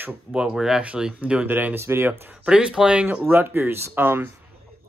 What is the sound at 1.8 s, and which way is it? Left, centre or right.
Speech, right.